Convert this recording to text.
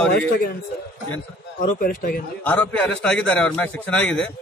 ಏನ್ ಸರ್? ಆರೋಪಿ ಅರೆಸ್ಟ್ ಆಗಿದ್ದಾರೆ, ಅವ್ರ ಮ್ಯಾಗ ಶಿಕ್ಷಣ ಆಗಿದೆ.